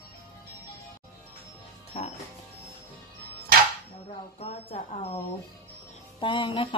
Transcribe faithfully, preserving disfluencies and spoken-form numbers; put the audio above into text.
ค่ะ แล้วเราก็จะเอา แป้งนะคะ